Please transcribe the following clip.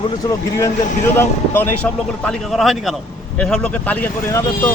বলেছিল গিরিবানদের বিরোধ, তখন এইসব লোকগুলো তালিকা করা হয়নি কেন? এসব লোকের তালিকা করে এনাদের তো।